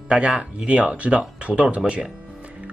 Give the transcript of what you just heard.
大家一定要知道土豆怎么选。